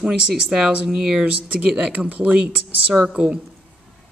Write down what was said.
26,000 years to get that complete circle.